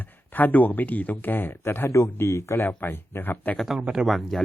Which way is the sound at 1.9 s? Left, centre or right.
Left.